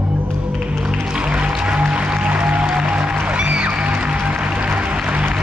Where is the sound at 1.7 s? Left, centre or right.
Right.